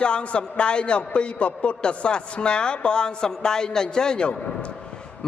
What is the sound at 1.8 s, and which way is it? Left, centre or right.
A man's voice, left.